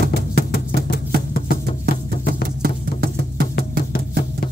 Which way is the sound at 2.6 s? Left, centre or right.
Right.